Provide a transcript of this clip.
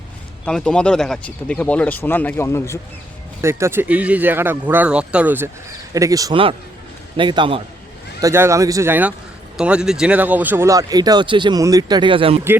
তো আমি তোমাদেরও দেখাচ্ছি, তো দেখে বলো এটা সোনার নাকি অন্য কিছু। দেখতে পাচ্ছি এই যে জায়গাটা ঘোড়ার রথটা রয়েছে, এটা কি সোনার নাকি তামার? তাই যাই হোক, আমি কিছু জানি না, তোমরা যদি জেনে থাকো অবশ্যই বলো। আর এটা হচ্ছে সেই মন্দিরটা, ঠিক আছে। গেট।